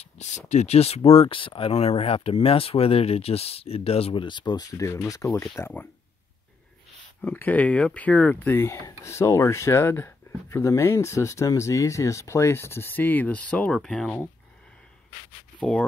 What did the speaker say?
It just works. I don't ever have to mess with it. It does what it's supposed to do. And let's go look at that one. Okay, up here at the solar shed for the main system is the easiest place to see the solar panel for.